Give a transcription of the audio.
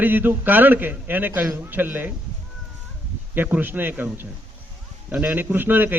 દીધું, કારણ કે એને કહ્યું છેલ્લે કે કૃષ્ણએ કહ્યું છે, અને એને કૃષ્ણને કહી.